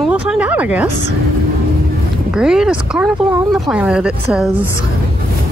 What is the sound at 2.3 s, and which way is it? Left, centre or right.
Speech, centre.